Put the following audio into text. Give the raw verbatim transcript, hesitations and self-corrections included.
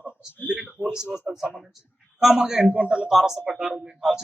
ప్రశ్న. ఎందుకంటే పోలీసు వ్యవస్థకు సంబంధించి కామన్ గా ఎన్కౌంటర్లు తారసపడ్డారు, మేము కాల్చి.